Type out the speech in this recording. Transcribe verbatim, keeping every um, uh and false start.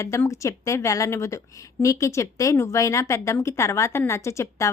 పెద్దమ్మకి చెప్తే వెళ్ళనివ్వదు. నీకు చెప్తే నువ్వైనా పెద్దమ్మకి తర్వాత నచ్చ చెప్తావా?